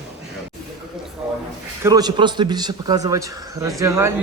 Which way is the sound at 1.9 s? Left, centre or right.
Centre.